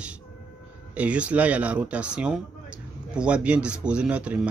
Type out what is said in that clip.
Et juste là, il y a la rotation pour pouvoir bien disposer notre image.